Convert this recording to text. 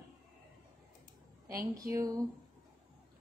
Thank you.